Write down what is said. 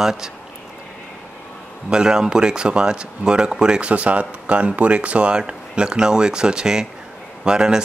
Balrampur 105, Gorakhpur 107, Kanpur 108, Lucknow 106, Varanasi.